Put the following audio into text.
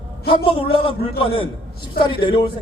한 번 올라간 물가는 쉽사리 내려올